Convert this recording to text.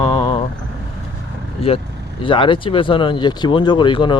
이제 아랫집에서는 이제 기본적으로 이거는.